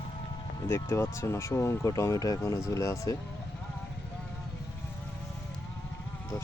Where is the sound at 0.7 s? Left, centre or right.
Centre.